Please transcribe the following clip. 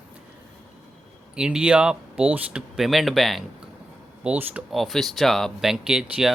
India Post Payment Bank post ऑफिसच्या बँकेच्या.